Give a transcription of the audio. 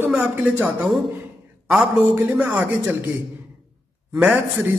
तो मैं आपके लिए चाहता हूं, आप लोगों के लिए मैं आगे चल के मैथ्स।